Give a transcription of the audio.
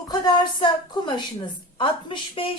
Bu kadarsa kumaşınız 65.